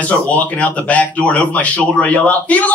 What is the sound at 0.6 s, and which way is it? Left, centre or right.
A man's voice, left.